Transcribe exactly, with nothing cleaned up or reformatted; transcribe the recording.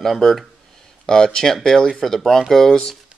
Numbered. Uh, Champ Bailey for the Broncos.